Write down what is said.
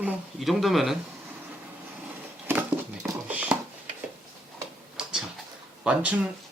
뭐 이 정도면은 네, 어이씨. 자, 완충.